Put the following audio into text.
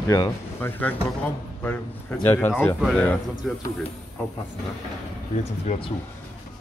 Ja. Mach ich gleich den Kofferraum, weil hältst du den auf, Ja, kannst du ja. Ja. weil der sonst wieder zugeht. Aufpassen, ne? Der geht sonst wieder zu.